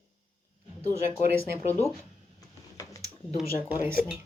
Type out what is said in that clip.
Дуже корисний продукт. Дуже корисний.